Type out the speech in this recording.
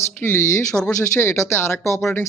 lastly সর্বশেষে এটাতে আরেকটা অপারেটিং